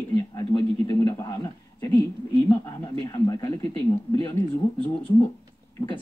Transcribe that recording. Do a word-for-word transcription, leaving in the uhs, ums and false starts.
Ha, itu bagi kita mudah faham lah. Jadi Imam Ahmad bin Hanbal, kalau kita tengok beliau ni zuhud, zuhud sungguh. Bukan.